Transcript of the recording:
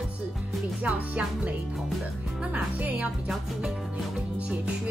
是比较相雷同的。那哪些人要比较注意，可能有贫血缺